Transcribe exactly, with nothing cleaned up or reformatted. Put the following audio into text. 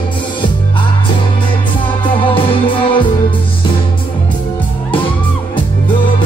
I don't make time for holy rollers. Though.